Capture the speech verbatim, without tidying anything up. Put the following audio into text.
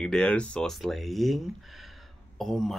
They're so slaying. Oh my.